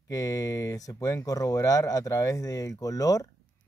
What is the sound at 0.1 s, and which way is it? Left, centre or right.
Speech, left.